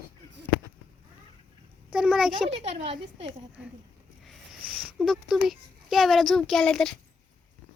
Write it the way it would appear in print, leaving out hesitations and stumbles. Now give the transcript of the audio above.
तर मला एक जाऊ दे कर बाळा, दिसतंय का हातमध्ये? बघ, तुम्ही कॅमेरा झूम केलाय तर.